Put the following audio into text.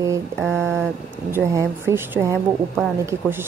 जो है फ़िश जो है वो ऊपर आने की कोशिश।